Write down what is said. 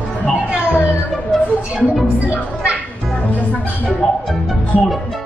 那个我付钱的不是老大，我就上去了。好，说了。